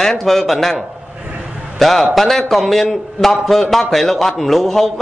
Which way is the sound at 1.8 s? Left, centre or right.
Centre.